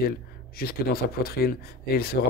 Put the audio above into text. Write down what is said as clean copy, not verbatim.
Jusque dans sa poitrine, et il sera.